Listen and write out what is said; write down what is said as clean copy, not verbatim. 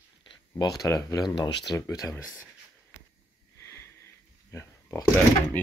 Bog' tarafi bilan tanishtirib o'tamiz. Bog' tarafi.